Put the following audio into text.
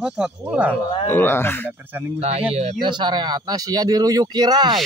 Hot ulah. Ulah. Tah ieu teh syariatna sia diruyuk kirai.